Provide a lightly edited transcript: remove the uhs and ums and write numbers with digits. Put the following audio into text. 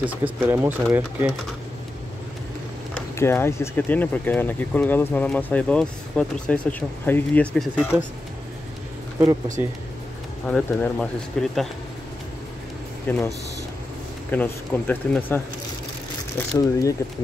Es que esperemos a ver qué hay, si es que tiene, porque vean, aquí colgados nada más hay 2, 4, 6, 8, hay 10 piececitas. Pero pues sí, han de tener más escrita. Que nos contesten esa dudilla que